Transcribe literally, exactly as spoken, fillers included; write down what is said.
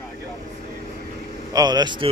Oh, that's stupid.